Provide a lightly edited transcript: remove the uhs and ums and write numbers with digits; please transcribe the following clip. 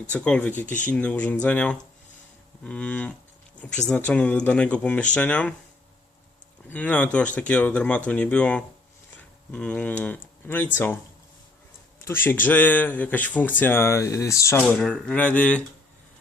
Cokolwiek, jakieś inne urządzenia przeznaczone do danego pomieszczenia. No to aż takiego dramatu nie było. No i co? Tu się grzeje, jakaś funkcja jest shower ready.